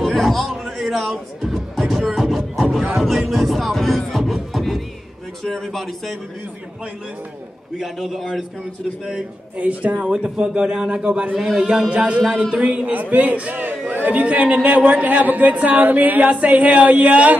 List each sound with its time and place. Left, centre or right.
0.0 s a sound: centre
1.4 s music: centre
3.0 s speech: centre
4.2 s beatboxing: centre
5.4 s speech: centre
7.8 s speech: centre
9.6 s speech: right
10.3 s a man's voice: right
11.9 s speech: right
12.8 s speech: right